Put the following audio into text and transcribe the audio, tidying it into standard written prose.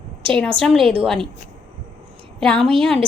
చేయనవసరం లేదు అని. రామయ్య అండ్.